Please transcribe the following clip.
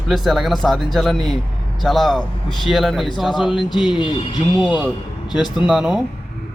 Place ఎలాగైనా సాధించాలని చాలా కృషి చేయాలని 10 సంవత్సరాల నుంచి జిమ్ చేస్తున్నాను.